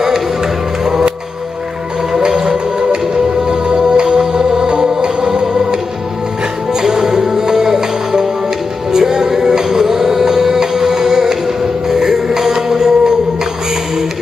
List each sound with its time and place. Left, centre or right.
2.1 s music: right